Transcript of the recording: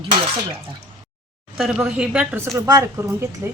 घेऊया सगळं आता. तर बघा, हे बॅटर सगळं बारीक करून घेतलंय.